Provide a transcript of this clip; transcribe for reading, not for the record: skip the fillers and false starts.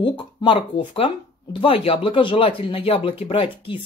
Лук, морковка, 2 яблока, желательно яблоки брать кислые.